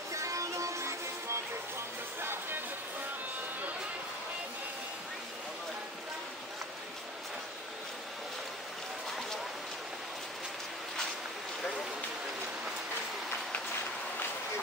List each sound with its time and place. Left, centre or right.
0.1 s music: right